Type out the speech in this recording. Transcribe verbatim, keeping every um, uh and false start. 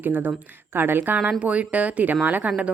ക്കുന്നതും കടൽ കാണാൻ പോയിട്ട് തിരമാല കണ്ടതും.